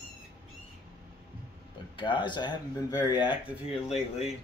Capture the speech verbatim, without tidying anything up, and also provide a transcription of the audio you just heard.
But guys, I haven't been very active here lately.